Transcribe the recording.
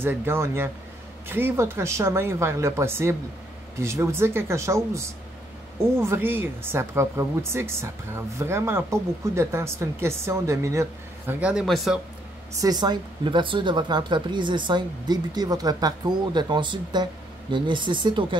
Êtes gagnant. Créez votre chemin vers le possible. Puis je vais vous dire quelque chose. Ouvrir sa propre boutique, ça prend vraiment pas beaucoup de temps. C'est une question de minutes. Regardez-moi ça. C'est simple. L'ouverture de votre entreprise est simple. Débuter votre parcours de consultant ne nécessite aucun